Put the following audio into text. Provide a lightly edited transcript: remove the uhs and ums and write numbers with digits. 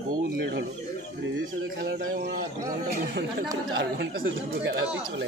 বহুত লেট হলো। এদের সাথে খেলাটাই আমার 2 ঘন্টা 2 ঘন্টা 4 ঘন্টা তো দুটো খেলাতেই চলে।